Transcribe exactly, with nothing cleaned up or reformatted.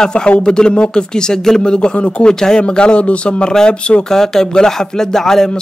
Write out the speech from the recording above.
Waxa uu bedelay mowqifkiisa Galmudug, wuxuuna ku wajahaya magaalada Dhuusamareeb si uu kaga qayb galo xafladda caleema.